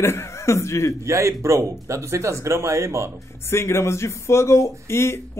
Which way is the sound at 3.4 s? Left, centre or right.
Left.